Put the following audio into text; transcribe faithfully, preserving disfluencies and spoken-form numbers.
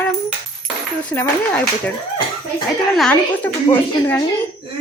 చూస్తున్నామని అయిపోతాడు. అయితే వాళ్ళ నాని పోస్తే పోసుకుంది కానీ.